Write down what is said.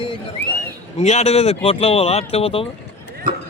ఇంకేడ మీద కోట్లో పోవాలా? అట్లే పోతావు.